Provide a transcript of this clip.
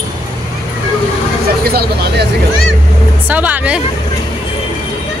सबके साथ बना ले ऐसे कर। सब आ गए।